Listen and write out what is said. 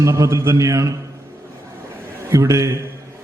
സന്ദർഭത്തിൽ തന്നെയാണ് ഇവിടെ.